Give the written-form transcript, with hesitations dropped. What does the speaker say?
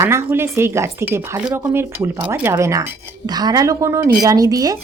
না হলে সেই গাছ থেকে ভালো রকমের ফুল পাওয়া যাবে না। ধারালো কোনো নিড়ানি দিয়ে।